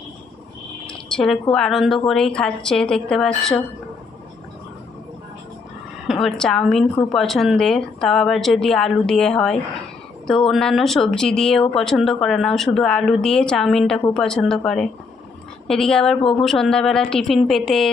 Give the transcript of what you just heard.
ছেলে খুব আনন্দ করেই খাচ্ছে, দেখতে পাচ্ছ। ওর চাউমিন খুব পছন্দের, তাও আবার যদি আলু দিয়ে হয়। তো অন্যান্য সবজি দিয়ে ও পছন্দ করে না, ও শুধু আলু দিয়ে চাউমিনটা খুব পছন্দ করে। এদিকে আবার প্রভু সন্ধ্যাবেলা টিফিন পেতে।